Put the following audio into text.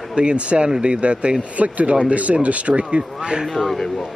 The insanity that they inflicted on this industry. Hopefully they will.